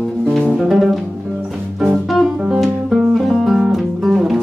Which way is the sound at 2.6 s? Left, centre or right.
Centre.